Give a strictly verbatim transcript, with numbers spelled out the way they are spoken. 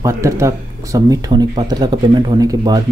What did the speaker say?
पात्रता सबमिट होने, पात्रता का पेमेंट होने के बाद।